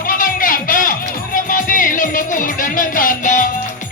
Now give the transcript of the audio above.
കാന്ത. മതിലൊന്ന് കൂടണം കാന്ത.